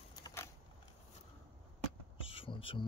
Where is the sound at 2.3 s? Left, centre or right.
Left.